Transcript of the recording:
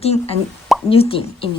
아니 뉴딩입니다.